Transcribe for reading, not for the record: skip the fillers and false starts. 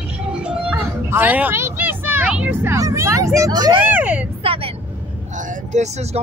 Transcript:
I am. Rate yourself. Rate yourself. 5 to 10. 7. This is going.